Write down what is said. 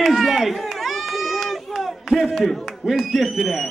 Like Gifted. Where's Gifted at?